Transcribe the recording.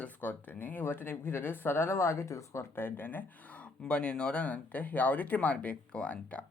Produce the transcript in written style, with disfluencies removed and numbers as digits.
ತಿಳಿಸ್ಕೊಡ್ತೀನಿ. ಇವತ್ತಿನ ವಿಡಿಯೋದಲ್ಲಿ ಸರಳವಾಗಿ ತಿಳಿಸ್ಕೊಡ್ತಾ ಇದ್ದೇನೆ. ಬನ್ನಿ ನೋಡೋಣಂತೆ ಯಾವ ರೀತಿ ಮಾಡಬೇಕು ಅಂತ.